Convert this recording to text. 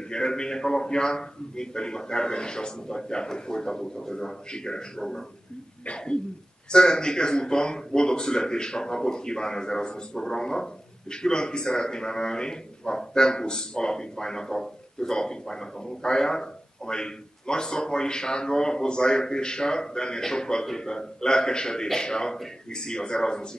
Eredmények alapján, mind pedig a tervek is azt mutatják, hogy folytatódhat ez a sikeres program. Szeretnék ezúton boldog születésnapot kívánni az Erasmus programnak, és külön ki szeretném emelni a Tempus alapítványnak, a közalapítványnak a munkáját, amely nagy szakmaisággal, hozzáértéssel, de ennél sokkal több lelkesedéssel viszi az Erasmus.